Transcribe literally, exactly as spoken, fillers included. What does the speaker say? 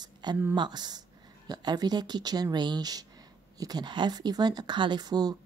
and mugs. Your everyday kitchen range. You can have even a colorful.